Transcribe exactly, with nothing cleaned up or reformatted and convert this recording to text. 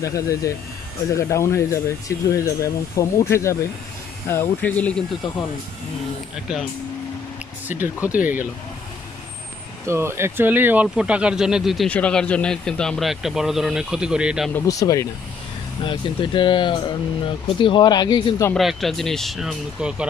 দেখা যায় যে ওই জায়গায় ডাউন হয়ে যাবে, ছিদ্র হয়ে যাবে এবং ফোম উঠে যাবে। উঠে গেলে কিন্তু তখন একটা সিটের ক্ষতি হয়ে গেল। তো অ্যাকচুয়ালি অল্প টাকার জন্য, দুই তিনশো টাকার জন্য কিন্তু আমরা একটা বড় ধরনের ক্ষতি করি, এটা আমরা বুঝতে পারি না। কিন্তু এটা ক্ষতি হওয়ার আগেই কিন্তু আমরা একটা জিনিস করা।